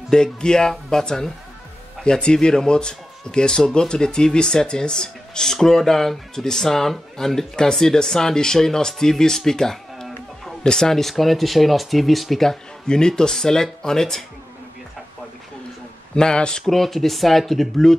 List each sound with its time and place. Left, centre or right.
0.1 s a man's voice: centre
16.2 s a man's voice: centre